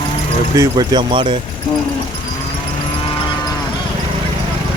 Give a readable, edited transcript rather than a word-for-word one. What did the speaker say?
எப்படி பற்றியா மாடு?